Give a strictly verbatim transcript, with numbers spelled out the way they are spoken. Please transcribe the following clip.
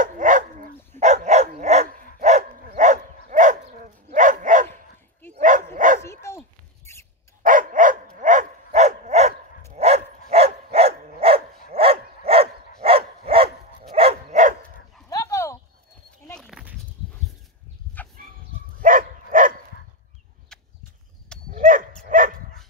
Qué chico ese cosito. ¡Loco! Ven aquí.